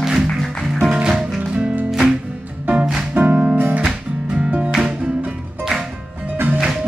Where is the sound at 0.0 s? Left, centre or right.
Centre.